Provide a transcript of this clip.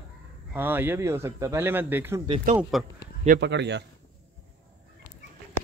हाँ ये भी हो सकता है, पहले मैं देखता हूँ ऊपर। ये पकड़ यार।